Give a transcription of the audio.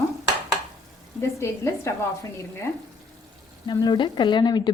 இந்த ஸ்டேஜில் stove off பண்ணிடுங்க. நம்மளோட கல்யாண வீட்டு.